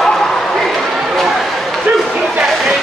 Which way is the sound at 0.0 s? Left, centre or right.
Centre.